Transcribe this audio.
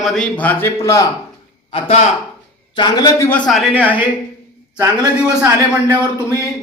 मध्ये भाजपला आता चांगले दिवस आलेले आहे. चांगले दिवस आले म्हणल्यावर तुम्ही.